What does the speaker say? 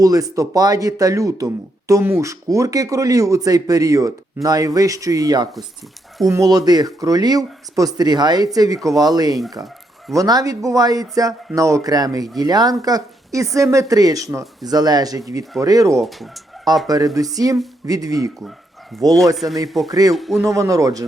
У листопаді та лютому. Тому шкурки кролів у цей період найвищої якості. У молодих кролів спостерігається вікова линька. Вона відбувається на окремих ділянках і симетрично залежить від пори року, а передусім від віку. Волосяний покрив у новонароджених.